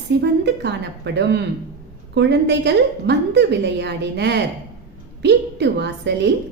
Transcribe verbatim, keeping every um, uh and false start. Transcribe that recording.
சிவந்து காணப்படும். குழந்தைகள் வந்து விளையாடினர். வீட்டு வாசலில்.